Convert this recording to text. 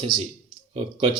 થશે. કચ્છ.